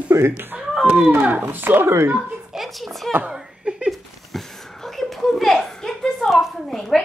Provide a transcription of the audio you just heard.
Wait, I'm sorry. Fuck, it's itchy too. Fucking pull this. Get this off of me right